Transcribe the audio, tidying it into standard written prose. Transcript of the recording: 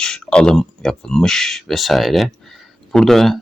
Alım yapılmış vesaire. Burada.